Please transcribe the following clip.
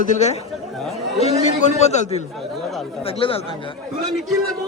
चालतील काय? King Bing कोण कोण चालतील? सगळे चालतात का?